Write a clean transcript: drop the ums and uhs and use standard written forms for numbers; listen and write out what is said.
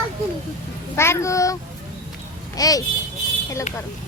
ભાર્ગુ, એ hello કરો.